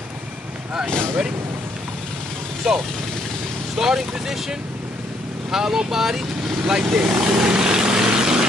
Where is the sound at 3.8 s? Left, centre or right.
Centre.